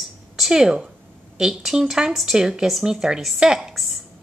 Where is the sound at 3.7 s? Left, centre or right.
Centre.